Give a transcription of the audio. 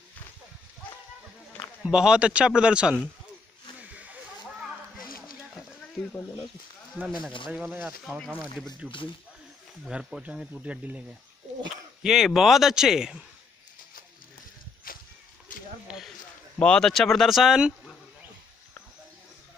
बहुत अच्छा प्रदर्शन। ना मैंने कर रहा ये वाला यार, खामा खामा हड्डी बड्डी टूट गई, घर पहुंचेंगे टूटी हड्डी लेके। ये बहुत अच्छे, बहुत अच्छा प्रदर्शन।